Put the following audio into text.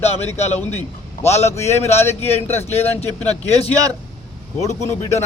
అమెరికాలో ఉంది. వాళ్లకు ఏమి రాజకీయ ఇంట్రెస్ట్ లేదని చెప్పిన కేసీఆర్ కొడుకును బిడ్డను.